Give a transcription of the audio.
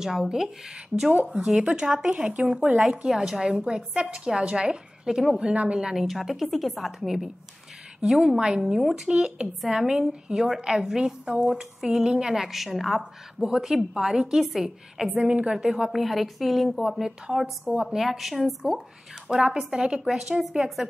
जाओगे जो ये तो चाहते हैं कि उनको लाइक किया जाए, उनको एक्सेप्ट किया जाए, लेकिन वो घुलना मिलना नहीं चाहते किसी के साथ में भी। You minutely examine your every thought, feeling and action. आप बहुत ही बारीकी से एग्जामिन करते हो अपनी हर एक फीलिंग को, अपने थॉट्स को, अपने एक्शंस को, और आप इस तरह के क्वेश्चंस भी अक्सर